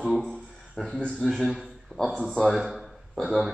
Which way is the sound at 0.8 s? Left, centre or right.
Left.